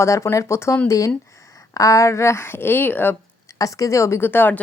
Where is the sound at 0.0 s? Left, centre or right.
Left.